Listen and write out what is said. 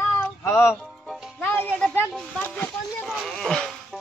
হ্যাঁ। না, এটা ব্যাগ বাদ দিয়ে কোন।